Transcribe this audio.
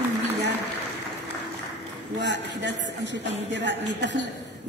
المياه وإحداث أنشطة مدرة للدخل.